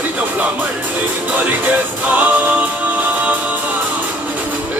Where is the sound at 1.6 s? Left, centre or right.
Centre.